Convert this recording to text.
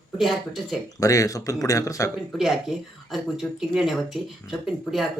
ಪುಡಿ ಹಾಕಿಬಿಟ್ರೆ ಸರಿ. ಬರೀ ಸೊಪ್ಪಿನ ಪುಡಿ ಹಾಕಿದ್ರೆ ಸಾಕು. ಸೊಪ್ಪಿನ ಪುಡಿ ಹಾಕಿ ಅದಕ್ಕೆ ಒಂಚೂರು ತಿಗ್ನೆಣ್ಣೆ ಹೊತ್ತಿ ಸೊಪ್ಪಿನ ಪುಡಿ ಹಾಕಿ.